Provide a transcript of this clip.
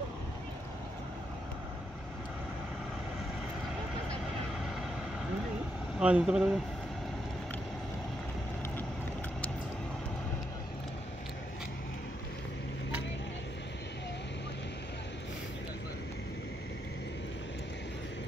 Ah, dito, dito.